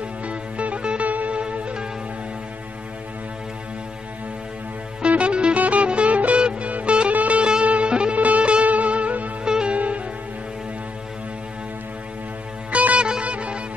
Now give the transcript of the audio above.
(no speech)